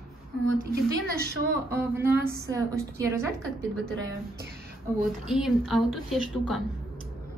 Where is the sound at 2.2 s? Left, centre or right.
Right.